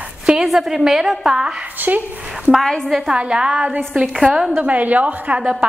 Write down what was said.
Fiz a primeira parte mais detalhada, explicando melhor cada